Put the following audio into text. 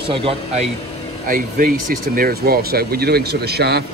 Also got a V system there as well. So when you're doing sort of shaft